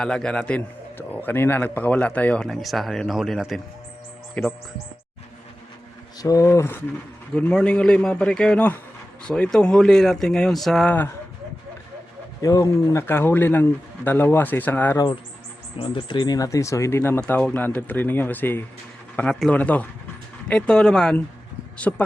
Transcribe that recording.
Alaga natin. So kanina nagpakawala tayo ng isa yung nahuli natin. Okay, Dok. So good morning ulit mga pare kayo, no. So itong huli natin ngayon sa yung nakahuli ng dalawa sa isang araw, yung under training natin. So hindi na matawag na under training yun kasi pangatlo na to. Ito naman, so.